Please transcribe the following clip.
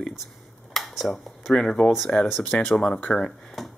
Leads. So 300 volts at a substantial amount of current.